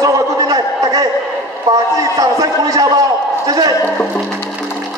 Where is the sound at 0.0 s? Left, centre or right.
Right.